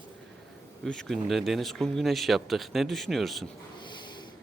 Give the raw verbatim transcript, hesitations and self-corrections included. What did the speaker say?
Üç günde deniz, kum, güneş yaptık. Ne düşünüyorsun?